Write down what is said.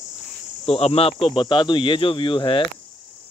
तो अब मैं आपको बता दूं, ये जो व्यू है।